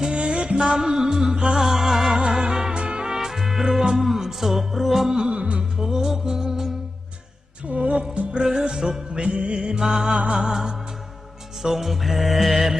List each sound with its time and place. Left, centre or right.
0.0 s music: right
0.7 s music: right
2.7 s music: right
3.1 s music: centre
5.2 s music: right
5.7 s music: centre
7.7 s music: right
8.1 s music: right
8.7 s music: right
9.1 s music: right; by 12.8 s centre